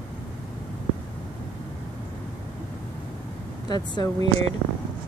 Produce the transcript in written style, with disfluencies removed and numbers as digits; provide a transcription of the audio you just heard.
That's so weird.